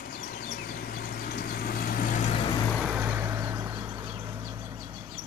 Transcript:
(no speech)